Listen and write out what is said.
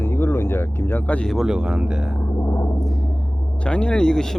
이걸로 이제 김장까지 해보려고 하는데, 작년에 이거.